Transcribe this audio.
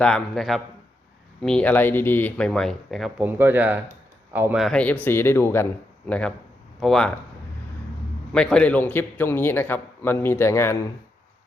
ตามนะครับ มีอะไรดีๆ ใหม่ ๆ นะครับ ผมก็จะเอามาให้ FC ได้ดูกันนะครับ เพราะว่า ไม่ค่อยได้ลงคลิปช่วงนี้นะครับ มันมีแต่งาน